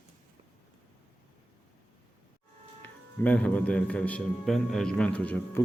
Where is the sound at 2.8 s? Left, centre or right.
Centre.